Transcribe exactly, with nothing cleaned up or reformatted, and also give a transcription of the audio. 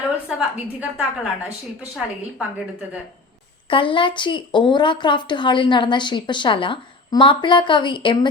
കലോത്സവ വിധികർത്താക്കളാണ് ശില്പശാലയിൽ പങ്കെടുത്തത്. കല്ലാച്ചി ഓറ ക്രാഫ്റ്റ് ഹാളിൽ നടന്ന ശില്പശാല മാപ്പിള കവി എം.